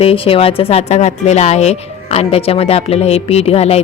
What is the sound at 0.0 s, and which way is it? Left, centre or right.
A woman's voice, left.